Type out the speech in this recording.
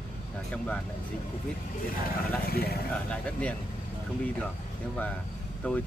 Trong đoàn lại dính Covid nên ở lại đất liền không đi được. Thế và tôi.